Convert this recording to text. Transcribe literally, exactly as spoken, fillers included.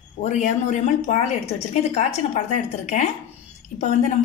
ஒரு இரநூறு எம்எல் பால் எடுத்து வச்சுருக்கேன். இது காய்ச்சின பால் தான் எடுத்திருக்கேன். இப்போ வந்து நம்ம